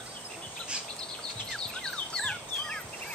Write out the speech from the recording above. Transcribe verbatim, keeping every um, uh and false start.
(no speech)